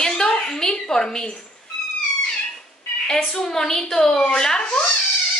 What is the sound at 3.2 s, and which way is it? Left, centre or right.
A woman's voice, centre.